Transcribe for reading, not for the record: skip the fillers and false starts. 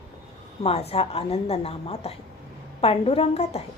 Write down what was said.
माझा आनंद नामात आहे, पांडुरंगात आहे.